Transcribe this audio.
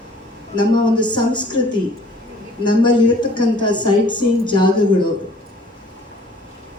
ನಮ್ಮ ಒಂದು ಸಂಸ್ಕೃತಿ, ನಮ್ಮಲ್ಲಿರತಕ್ಕಂಥ ಸೈಟ್ ಸೀಯಿಂಗ್ ಜಾಗಗಳು.